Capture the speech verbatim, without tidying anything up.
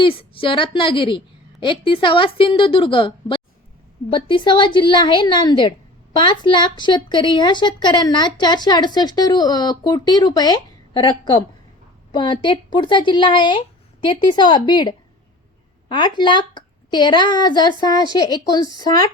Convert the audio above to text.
तीस रत्नागिरी, एकतीसावा सिंधुदुर्ग, ब- बत्तीसावा जिल्हा आहे नांदेड. पाच लाख शेतकरी, ह्या शेतकऱ्यांना चारशे अडुसष्ट रु अ, कोटी रुपये रक्कम. प- ते पुढचा जिल्हा आहे तेहतीसावा बीड, आठ लाख तेरा हजार सहाशे एकोणसाठ.